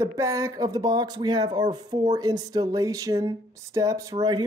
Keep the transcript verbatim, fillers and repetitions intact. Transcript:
The back of the box, we have our four installation steps right here.